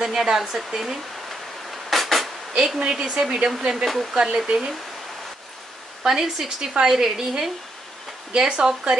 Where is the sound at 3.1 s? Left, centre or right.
Right.